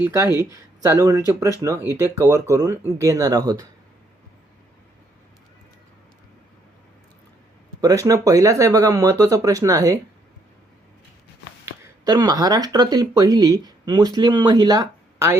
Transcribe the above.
काही चालू घडामोडीचे प्रश्न इथे कव्हर करून घेणार आहोत. प्रश्न पहिलाच आहे बघा, महत्त्वाचा प्रश्न आहे. तर महाराष्ट्रातील पहिली मुस्लिम महिला